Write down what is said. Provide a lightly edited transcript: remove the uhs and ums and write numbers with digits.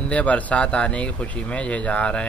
बरसात आने की खुशी में झेझा रहे।